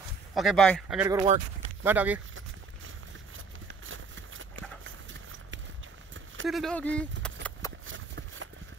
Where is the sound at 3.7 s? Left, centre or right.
Right.